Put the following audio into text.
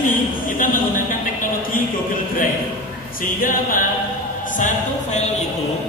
Ini kita menggunakan teknologi Google Drive. Sehingga apa? Satu file itu